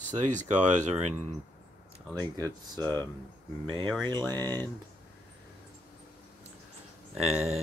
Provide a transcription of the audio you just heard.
So these guys are in, I think it's Maryland, and